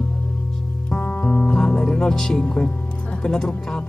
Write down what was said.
Ah, la Renault 5, quella truccata.